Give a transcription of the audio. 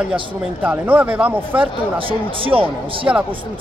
Strumentale. Noi avevamo offerto una soluzione, ossia la costruzione.